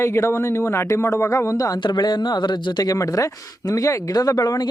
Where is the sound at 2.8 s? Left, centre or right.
Left.